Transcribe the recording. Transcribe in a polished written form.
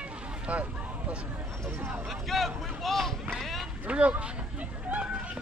All right, listen. Let's go. Quit walking, man. Here we go.